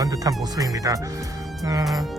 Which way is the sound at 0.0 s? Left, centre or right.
Centre.